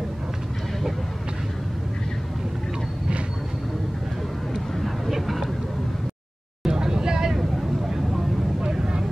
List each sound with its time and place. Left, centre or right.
4.7 s vehicle: centre
6.6 s vehicle: centre
8.6 s vehicle: right